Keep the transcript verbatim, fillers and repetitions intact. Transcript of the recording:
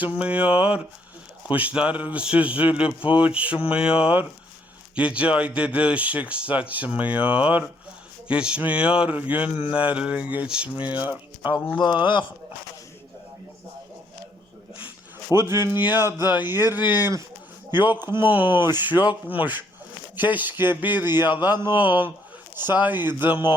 Açmıyor, kuşlar süzülüp uçmuyor, gece ay dedi ışık saçmıyor, geçmiyor günler geçmiyor. Allah! Bu dünyada yerim yokmuş yokmuş. Keşke bir yalan olsaydım.